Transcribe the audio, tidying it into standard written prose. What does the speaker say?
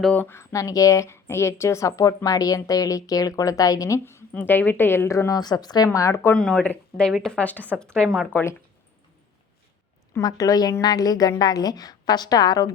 ನನಗೆ ಹೆಚ್ಚು ಸಪೋರ್ಟ್ ಮಾಡಿ ಅಂತ ಹೇಳಿ ಕೇಳ್ಕೊಳ್ತಾ ಇದ್ದೀನಿ. ದಯವಿಟ್ಟು ಎಲ್ಲರೂ ಸಬ್ಸ್ಕ್ರೈಬ್ ಮಾಡ್ಕೊಂಡು ನೋಡಿರಿ. ದಯವಿಟ್ಟು ಫಸ್ಟ್ ಸಬ್ಸ್ಕ್ರೈಬ್ ಮಾಡ್ಕೊಳ್ಳಿ. ಮಕ್ಕಳು ಹೆಣ್ಣಾಗಲಿ ಗಂಡಾಗಲಿ ಫಸ್ಟ್ ಆರೋಗ್ಯ.